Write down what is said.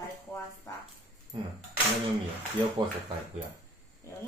Cu asta. Nu, dă-mi mie. Eu pot să tai cu ea. Eu.